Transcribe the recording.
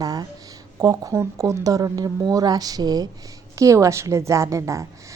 না কখন কোন ধরনের মোড় আসে কেউ আসলে জানে না।